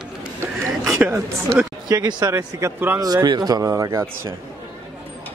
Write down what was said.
Cazzo. Chi è che staresti catturando adesso? Squirtle, ragazzi.